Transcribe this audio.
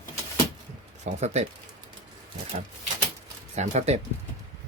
สอง step นะครับ สาม step.